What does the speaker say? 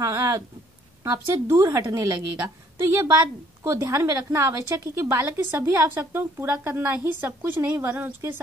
आपसे दूर हटने लगेगा। तो ये बात को ध्यान में रखना आवश्यक है कि बालक की सभी आवश्यकताओं को पूरा करना ही सब कुछ नहीं, वरन उसके।